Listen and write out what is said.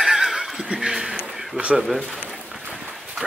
What's up, man?